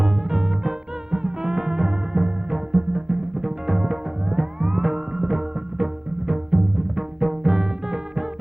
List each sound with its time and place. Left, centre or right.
0.0 s music: centre